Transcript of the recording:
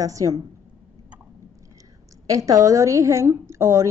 Estado de origen o